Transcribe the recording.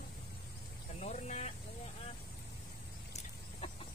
Kenurna nyaah.